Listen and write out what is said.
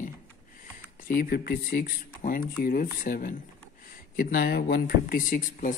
356.07 कितना आया, 156 प्लस।